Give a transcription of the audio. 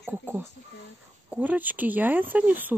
Ко-ко. Курочки яйца несут.